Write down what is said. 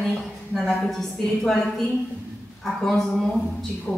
Na napätí spirituality a konzumu či kultúry.